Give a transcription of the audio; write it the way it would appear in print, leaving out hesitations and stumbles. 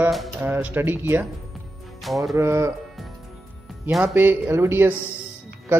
Study किया और यहाँ पे LVDS का।